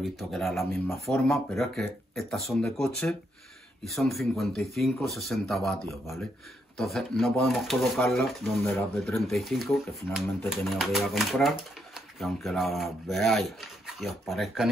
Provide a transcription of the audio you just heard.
Visto que era la misma forma, pero es que estas son de coche y son 55, 60 vatios, ¿vale? Entonces no podemos colocarlas donde las de 35, que finalmente he tenido que ir a comprar, que aunque las veáis y os parezcan